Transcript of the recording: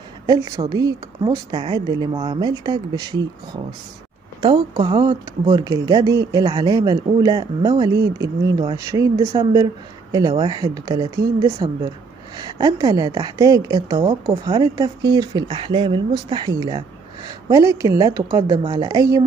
الصديق مستعد لمعاملتك بشيء خاص. توقعات برج الجدي العلامة الأولى مواليد 22 ديسمبر إلى 31 ديسمبر. أنت لا تحتاج التوقف عن التفكير في الأحلام المستحيلة، ولكن لا تقدم على أي.